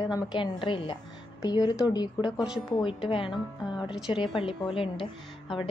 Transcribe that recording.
നമുക്ക് എൻട്രി ഇല്ല. അപ്പോൾ ഈ ഒരു തൊടിയിൽ കൂടെ കുറച്ച് പോയിട്ട് വേണം. അവിടെ ഒരു ചെറിയ പള്ളി പോലെ ഉണ്ട് അവിടെ.